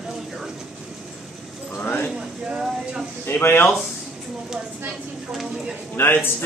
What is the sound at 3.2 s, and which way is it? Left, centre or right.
Speech, left.